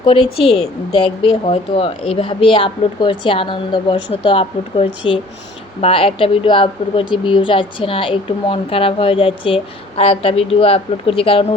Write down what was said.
করেছি, দেখবে হয়তো এভাবে আপলোড করছি, আনন্দবশত আপলোড করছি, বা একটা ভিডিও আপলোড করছি ভিউজ আসছে না, একটু মন খারাপ হয়ে যাচ্ছে, আর একটা ভিডিও আপলোড করছি কারণ।